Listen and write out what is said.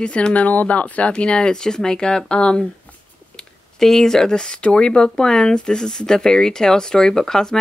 Too sentimental about stuff, you know, it's just makeup. These are the storybook ones. This is the Fairytale Storybook Cosmetics.